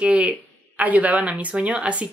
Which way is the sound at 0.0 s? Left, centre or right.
Right.